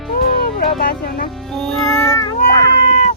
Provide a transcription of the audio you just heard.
Pura bachana.